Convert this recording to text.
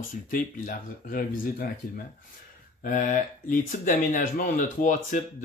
Consulter puis la reviser tranquillement. Les types d'aménagement, on a trois types.